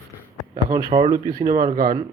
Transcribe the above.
এখন স্বরলিপি সিনেমার গান।